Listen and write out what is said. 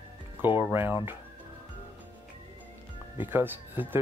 Go around, because